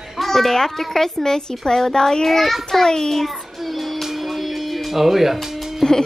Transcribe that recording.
The day after Christmas, you play with all your toys. Oh yeah.